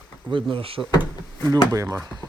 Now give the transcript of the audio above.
Видно, що любима.